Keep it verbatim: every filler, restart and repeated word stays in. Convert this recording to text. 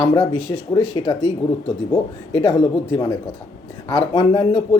আমরা বিশেষ করে সেটাতেই গুরুত্ব দিব। এটা হলো বুদ্ধিমানের কথা। আর অন্যান্য।